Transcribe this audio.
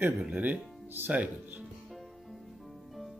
Öbürleri saygıdır.